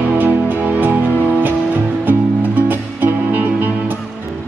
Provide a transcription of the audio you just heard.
(no speech)